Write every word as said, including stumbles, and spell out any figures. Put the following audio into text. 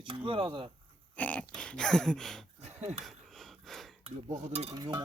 Ko'r hozir. Bahodir.